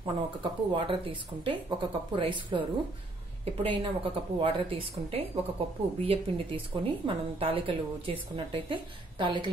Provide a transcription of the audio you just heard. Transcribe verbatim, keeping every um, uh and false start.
మనం ఒక cup water తీసుకుంటే ఒక cup rice flour, ఎప్పుడైనా ఒక కప్పు వాటర్ తీసుకుంటే ఒక కప్పు బియ్య పిండి తీసుకొని మనం తాలికలు చేసుకున్నట్టయితే తాలికలు.